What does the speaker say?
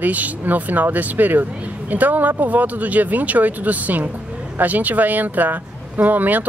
No final desse período. Então, lá por volta do dia 28 do 5, a gente vai entrar num momento.